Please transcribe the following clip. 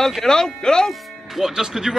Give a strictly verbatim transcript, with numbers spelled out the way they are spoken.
Get out, get out! What, just because you